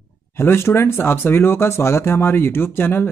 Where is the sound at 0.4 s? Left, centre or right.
Left.